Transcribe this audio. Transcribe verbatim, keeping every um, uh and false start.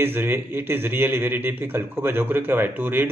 It is really very difficult, ખૂબ જ અઘરું કહેવાય, ટુ રીડ.